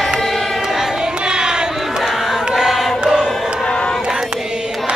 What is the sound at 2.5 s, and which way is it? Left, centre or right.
Choir, centre.